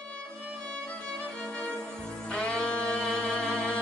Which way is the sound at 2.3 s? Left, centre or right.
Centre.